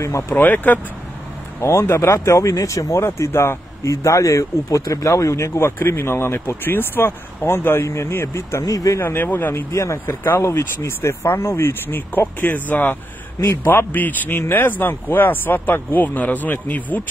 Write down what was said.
Projekat, onda, brate, ovi neće morati da i dalje upotrebljavaju njegova kriminalna nepočinstva, onda im je nije bitan ni Velja Nevolja, ni Dijana Hrkalović, ni Stefanović, ni Kokeza, ni Babić, ni ne znam koja sva ta govna, razumijete, ni Vučić.